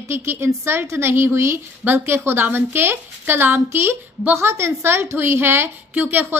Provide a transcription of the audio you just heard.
की इंसल्ट नहीं हुई, बल्कि खुदावंद के कलाम की बहुत इंसल्ट हुई है, क्योंकि।